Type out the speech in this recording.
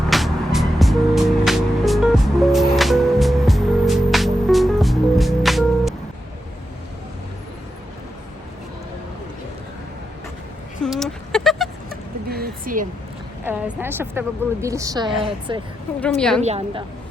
Тобі ці, знаєш, щоб в тебе було більше цих Рум'ян. Рум'ян, да.